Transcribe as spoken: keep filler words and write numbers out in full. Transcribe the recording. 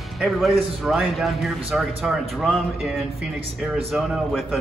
Hey everybody, this is Ryan down here at Bizarre Guitar and Drum in Phoenix, Arizona with